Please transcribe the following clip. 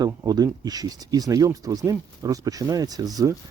1.6. І знайомство з ним розпочинається з